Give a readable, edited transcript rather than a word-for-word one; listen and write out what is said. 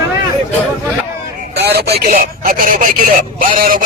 10 रुपये किलो, 11 रुपये किलो, 12 रुपये.